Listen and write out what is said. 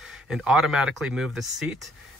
and automatically move the seat.